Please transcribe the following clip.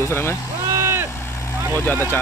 दूसरे में बहुत ज़्यादा।